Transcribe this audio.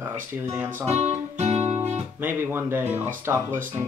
Steely Dan song. Maybe one day I'll stop listening.